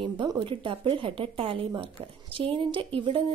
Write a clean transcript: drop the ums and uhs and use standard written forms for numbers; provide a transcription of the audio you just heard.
ചെയ്യുമ്പം ഒരു double headed Tally mark. ചെയിനിന്റെ ഇവിടെ.